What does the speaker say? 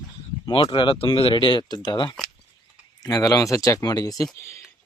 Motor ಎಲ್ಲ ತುಂಬಿದ ready ಆಗ್ತಿದ್ದದ. ಅದೆಲ್ಲ ಒಂದ್ಸಲ ಚೆಕ್ ಮಾಡಿಗಿಸಿ.